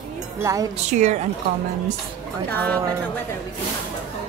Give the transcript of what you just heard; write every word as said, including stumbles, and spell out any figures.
Like, share, and comments on our